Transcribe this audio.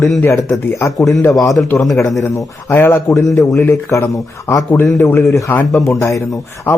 കുടിലിന്റെ അടുത്തെത്തി. ആ കുടിലിന്റെ വാതിൽ തുറന്നു കിടന്നിരുന്നു. അയാൾ ആ കുടിലിന്റെ ഉള്ളിലേക്ക് കടന്നു. ആ കുടിലിന്റെ ഉള്ളിൽ ഒരു ഹാൻഡ് പമ്പ് ഉണ്ടായിരുന്നു. ആ